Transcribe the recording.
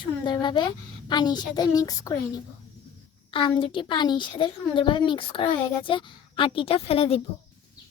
সুন্দরভাবে পানির সাথে মিক্স করে নেব। আম দুটি পানির সাথে সুন্দরভাবে মিক্স করা হয়ে গেছে, আটিটা ফেলে দিব।